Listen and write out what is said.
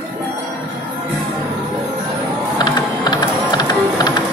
(no speech)